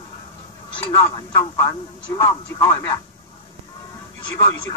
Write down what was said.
鮮蝦銀針粉，唔似貓唔似狗係咩啊？魚翅包魚翅。